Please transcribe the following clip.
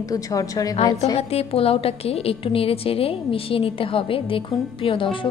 ঝরঝরে হয়েছে। আলতো হাতে পোলাওটাকে একটু নেড়ে চেড়ে মিশিয়ে নিতে হবে। দেখুন প্রিয় দর্শক,